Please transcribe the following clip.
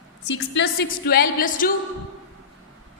6 plus 6 12 plus 2.